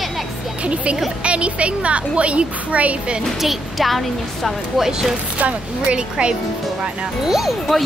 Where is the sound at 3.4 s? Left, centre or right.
Centre.